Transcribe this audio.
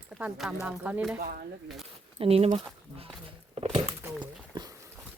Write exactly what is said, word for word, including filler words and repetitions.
ไปผ่านตามหลังเขานี่นะ อันนี้นะบ่